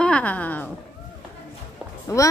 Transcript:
Wow.